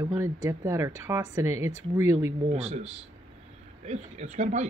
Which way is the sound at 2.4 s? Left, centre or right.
Right.